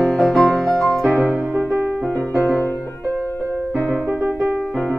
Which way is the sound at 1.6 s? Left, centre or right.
Right.